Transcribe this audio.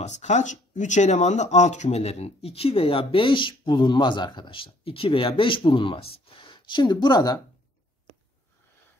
Kaç? 3 elemanlı alt kümelerin 2 veya 5 bulunmaz arkadaşlar. 2 veya 5 bulunmaz. Şimdi burada